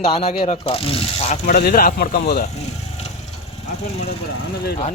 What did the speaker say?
On ಆಗೇ ಇರಕ್ಕ. Of ಮಾಡೋದಿದ್ರೆ of ಮಾಡ್ಕೊಬೋದು. Of ಏನು ಮಾಡೋದು ಬೇಡ, ಆನಲ್ಲೇ ಇಡು.